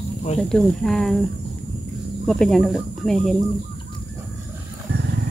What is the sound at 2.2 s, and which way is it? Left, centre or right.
Speech, centre.